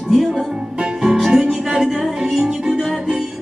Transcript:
Делом, что никогда и никуда ты.